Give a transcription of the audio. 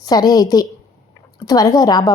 సరే అయితే త్వరగా రా.